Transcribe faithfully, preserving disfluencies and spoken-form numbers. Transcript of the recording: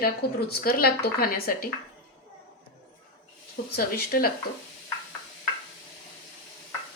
खूप रुचकर लागतो खाण्यासाठी, खूप चविष्ट लागतो.